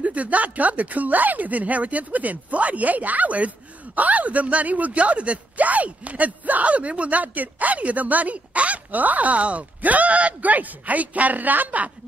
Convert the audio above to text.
Does not come to claim his inheritance within 48 hours, all of the money will go to the state, and Solomon will not get any of the money at all. Good gracious! Ay, caramba!